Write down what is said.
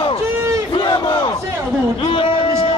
Die Firma! Sehr gut.